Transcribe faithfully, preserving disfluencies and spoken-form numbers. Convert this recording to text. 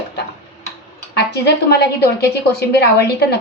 शकता. आजची जर तुम्हाला ही दोडक्याची कोशिंबीर आवडली तर.